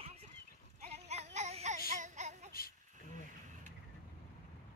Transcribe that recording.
Go away.